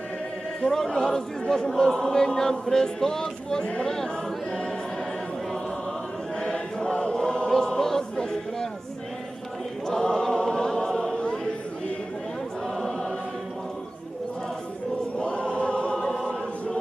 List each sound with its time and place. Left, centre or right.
0.7 s chant: centre
6.4 s chant: centre
7.1 s choir: centre
9.8 s choir: centre
12.6 s choir: centre
15.2 s chant: left
16.0 s chant: centre